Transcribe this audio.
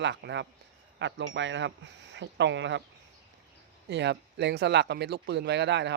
ลักนะครับ อัดลงไปนะครับ ให้ตรงนะครับ นี่ครับเล็งสลักกับเม็ดลูกปืนไว้ก็ได้นะครับ